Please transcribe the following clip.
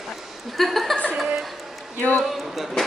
7, 6.